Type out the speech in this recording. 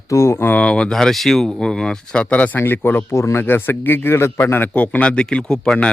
धाराशिव, सातारा, सांगली, कोल्हापूर, नगर सगळीकडेच पडणार आहे. कोकणात देखील खूप पडणार.